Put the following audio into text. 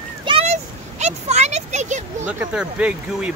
That is, it's fine if they get Look at their big gooey